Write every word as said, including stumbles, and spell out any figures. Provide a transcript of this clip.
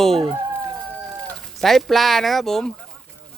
สายปลานะครับผม